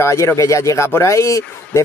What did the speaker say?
Caballero que ya llega por ahí.